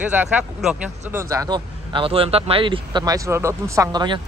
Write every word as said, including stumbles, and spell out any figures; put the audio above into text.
Ghế da khác cũng được nhá, rất đơn giản thôi. À mà thôi em tắt máy đi đi, tắt máy cho nó đỡ tốn xăng các bác nhá.